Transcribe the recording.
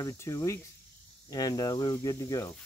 Every 2 weeks, and we were good to go.